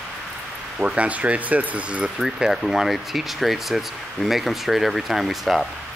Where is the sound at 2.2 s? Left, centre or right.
Centre.